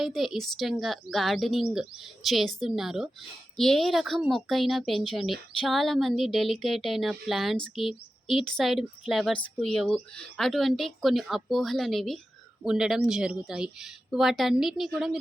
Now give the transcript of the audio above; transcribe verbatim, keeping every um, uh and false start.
అయితే ఇష్టంగా గార్డెనింగ్ చేస్తున్నారో ఏ రకం మొక్క అయినా పెంచండి. చాలామంది డెలికేట్ అయిన ప్లాంట్స్కి ఇటు సైడ్ ఫ్లవర్స్ పూయవు, అటువంటి కొన్ని అపోహలు అనేవి ఉండడం జరుగుతాయి. వాటన్నిటిని కూడా మీరు.